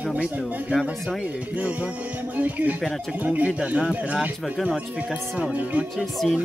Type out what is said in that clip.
Momento gravação e pena te convida na pena ativa a notificação, ñu̱xũchi sininho.